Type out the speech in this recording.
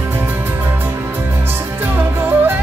So don't go.